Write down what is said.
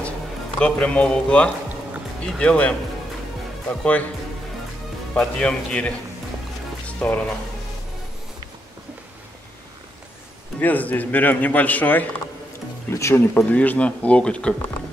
До прямого угла и делаем такой подъем гири в сторону. Вес здесь берем небольшой. Плечо неподвижно, локоть как